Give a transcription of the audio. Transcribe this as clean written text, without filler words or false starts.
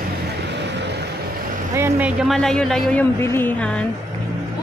Ayan, medyo malayo-layo yung bilihan.